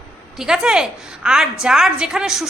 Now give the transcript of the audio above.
ঠিক আছে? আর যার যেখানে।